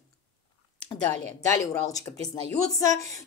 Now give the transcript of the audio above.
Далее Уралочка признается,